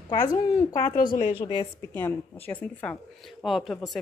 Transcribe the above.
Quase um 4 azulejo desse pequeno. Acho que é assim que fala. Ó, pra você